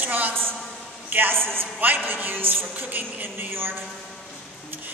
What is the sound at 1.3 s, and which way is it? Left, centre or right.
Speech, centre.